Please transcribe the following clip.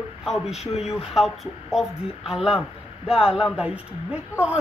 I'll be showing you how to off the alarm, that alarm that used to make noise.